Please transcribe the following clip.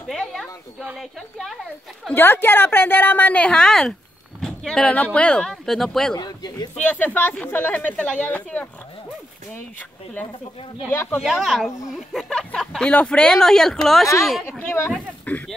Ve ya, yo le echo el viaje. Yo quiero aprender a manejar. Pero no puedo, pues no puedo. Sí, eso es fácil, solo se mete la llave así. Ya va. Y los frenos y el clutch. Aquí va.